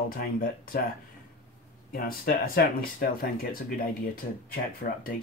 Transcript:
Time, but you know, I certainly still think it's a good idea to check for updates.